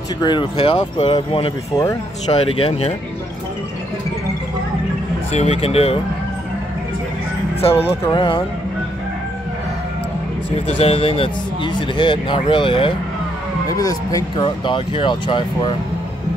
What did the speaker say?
Too great of a payoff, but I've won it before. Let's try it again here. See what we can do. Let's have a look around. See if there's anything that's easy to hit. Not really, eh? Maybe this pink dog here I'll try for.